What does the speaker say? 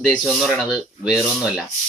ഉദ്ദേശം എന്ന് പറയുന്നത് വേറൊന്നുമല്ല.